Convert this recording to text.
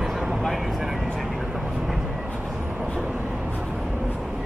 Paino izena ikusi.